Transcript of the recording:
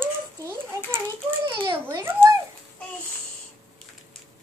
See, I got a big one and a little one.